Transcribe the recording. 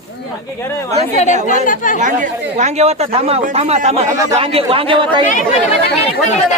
वांगे वाता, थांबा थांबा थांबा, वांगे वांगे वाता.